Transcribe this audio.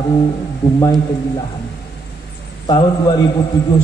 Dumai Tembilahan. Tahun 2007.